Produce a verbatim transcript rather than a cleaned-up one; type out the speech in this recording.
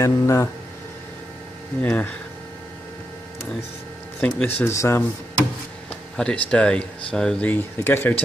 And uh, yeah, I think this has um, had its day. So the, the Geckotek.